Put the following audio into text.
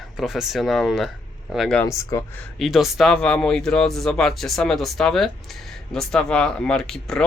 Profesjonalne, elegancko. I dostawa, moi drodzy, zobaczcie, same dostawy. Dostawa marki Pro.